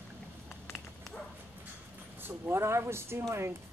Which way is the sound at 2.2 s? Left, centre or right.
Right.